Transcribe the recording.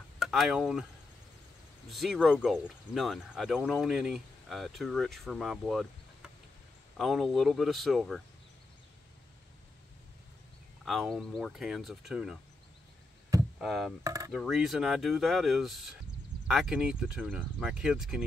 I own zero gold, none. I don't own any. Too rich for my blood. I own a little bit of silver. I own more cans of tuna. The reason I do that is I can eat the tuna. My kids can